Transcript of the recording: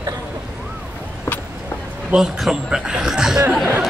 Welcome back.